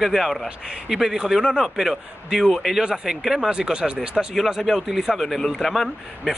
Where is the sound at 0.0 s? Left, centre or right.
Centre.